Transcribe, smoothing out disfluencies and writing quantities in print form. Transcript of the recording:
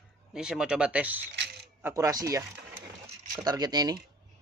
Ini saya mau coba tes akurasi ya ke targetnya ini.